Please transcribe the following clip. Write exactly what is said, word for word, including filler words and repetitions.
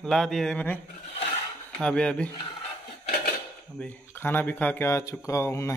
ला दिया है मैंने अभी अभी अभी खाना भी खा के आ चुका हूँ।